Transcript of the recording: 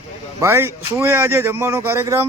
ભાઈ, શું છે આજે જમવાનો કાર્યક્રમ?